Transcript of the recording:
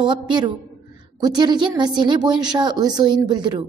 Жауап беру. Көтерілген мәселе бойынша өз ойын білдіру.